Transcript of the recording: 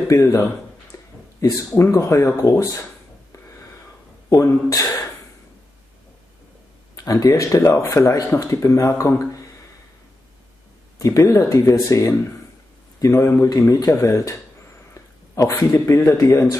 Bilder ist ungeheuer groß und an der Stelle auch vielleicht noch die Bemerkung, die Bilder, die wir sehen, die neue Multimedia-Welt, auch viele Bilder, die ja inzwischen